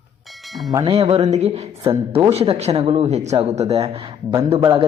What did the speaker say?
ಮನೆಯವರೊಂದಿಗೆ ಸಂತೋಷದ ಕ್ಷಣಗಳು ಹೆಚ್ಚಾಗುತ್ತದೆ. ಬಂಧು ಬಳಗ.